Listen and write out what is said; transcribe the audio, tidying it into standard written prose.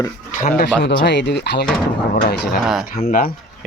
ঠান্ডার সময় তো ভাই এদিকে হালকা একটু ভরা ভরা হয়েছে। ঠান্ডা।